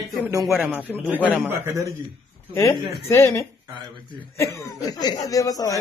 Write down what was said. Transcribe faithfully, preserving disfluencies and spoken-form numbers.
Fim ɗin gwarama, fim ɗin gwarama. Ba ka darje. Eh, sai me? A mutum. Zai masa.